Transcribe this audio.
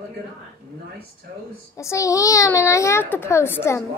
Nice toes. Yes, I am, and I have to post them.